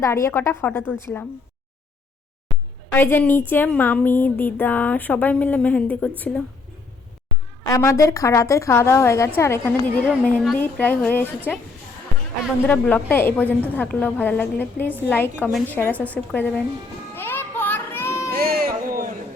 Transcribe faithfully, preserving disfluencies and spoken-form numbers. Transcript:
দাঁড়িয়ে কটা ফটো তুলছিলাম। আর এই যে নিচে মামি, দিদা সবাই মিলে মেহেন্দি করছিল। আমাদের রাতের খাওয়া দাওয়া হয়ে গেছে, আর এখানে দিদিরও মেহেন্দি প্রায় হয়ে এসেছে। আর বন্ধুরা, ব্লগটা এই পর্যন্ত থাকলো। ভালো লাগলে please like, comment, share, subscribe করে দেবেন।